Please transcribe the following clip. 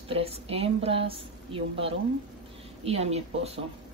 Tres hembras y un varón, y a mi esposo.